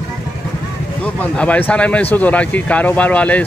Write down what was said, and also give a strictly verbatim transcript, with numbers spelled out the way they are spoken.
अब ऐसा नहीं महसूस हो रहा कि कारोबार वाले।